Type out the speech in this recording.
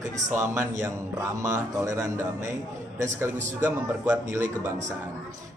Keislaman yang ramah, toleran, damai, dan sekaligus juga memperkuat nilai kebangsaan.